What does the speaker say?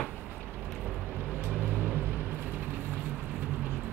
(no speech)